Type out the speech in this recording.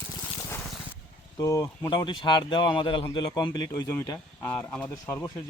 তো মোটামুটি সার দেওয়া আমাদের আলহামদুলিল্লাহ কমপ্লিট ওই জমিটা। আর আমাদের সর্বশেষ।